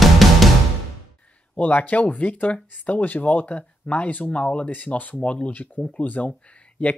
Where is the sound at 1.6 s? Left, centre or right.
Left.